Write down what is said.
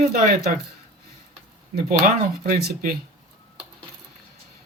Виглядає так непогано, в принципі.